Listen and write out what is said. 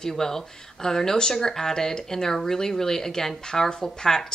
you will. They're no sugar added, and they're really, really, again, powerful packed.